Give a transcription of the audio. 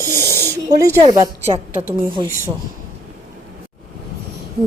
কলিজার বাচ্চা একটা তুমি হইছো।